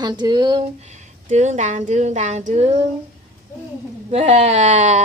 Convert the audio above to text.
Dung, dung, dang, dung, dang, dung. Wah.